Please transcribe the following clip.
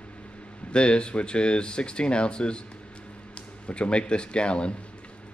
This, which is 16 ounces, which will make this gallon.